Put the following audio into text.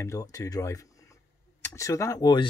M.2 drive. So that was